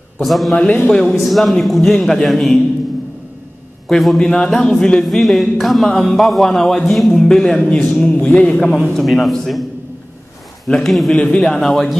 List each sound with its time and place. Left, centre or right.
0.2 s a man's voice: centre
3.9 s a man's voice: centre
8.2 s speech: left
8.5 s a man's voice: centre
10.9 s a man's voice: centre
11.1 s a man's voice: centre